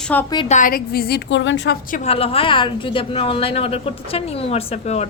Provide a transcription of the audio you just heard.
শপে direct visit করবেন, সবচেয়ে ভালো হয়। আর যদি আপনারা অনলাইনে অর্ডার করতে চান, ইমো হোয়াটসঅ্যাপে।